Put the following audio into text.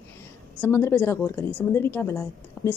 समंदर पर ज़रा गौर करें, समंदर भी क्या बला है, अपने।